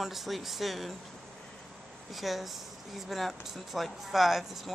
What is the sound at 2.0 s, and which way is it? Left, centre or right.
Speech, centre.